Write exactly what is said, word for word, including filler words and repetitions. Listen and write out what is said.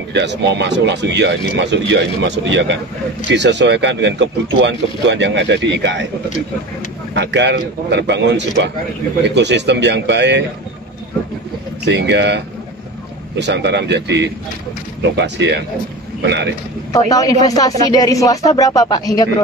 Tidak semua masuk langsung ya ini masuk, ya ini masuk, iya kan. Disesuaikan dengan kebutuhan-kebutuhan yang ada di I K N. Agar terbangun sebuah ekosistem yang baik sehingga Nusantara menjadi lokasi yang menarik. Total investasi dari swasta berapa, Pak, hingga